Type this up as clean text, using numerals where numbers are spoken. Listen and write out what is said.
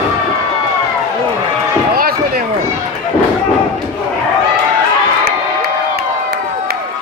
That last one didn't work.